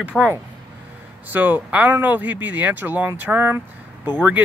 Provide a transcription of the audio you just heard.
Prone. So I don't know if he'd be the answer long term, but we're getting